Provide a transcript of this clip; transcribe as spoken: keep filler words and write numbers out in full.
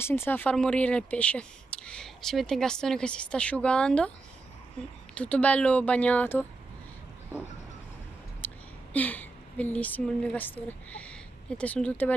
Senza far morire il pesce. Si vede Gastone che si sta asciugando, tutto bello bagnato. Bellissimo il mio Gastone. Vedete, sono tutte belle.